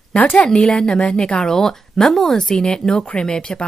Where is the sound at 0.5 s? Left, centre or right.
Centre.